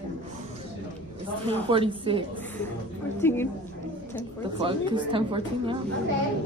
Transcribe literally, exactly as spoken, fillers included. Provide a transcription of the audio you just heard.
It's ten forty-six. fourteen. ten The fuck? It's ten fourteen now. Okay.